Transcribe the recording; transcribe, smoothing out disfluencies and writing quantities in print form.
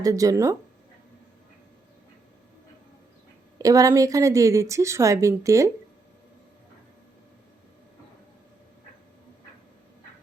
জন্য। এবার আমি এখানে দিয়ে দিচ্ছি সয়াবিন তেল।